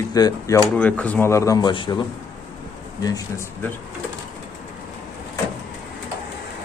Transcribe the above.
Öncelikle yavru ve kızmalardan başlayalım. Genç nesiller.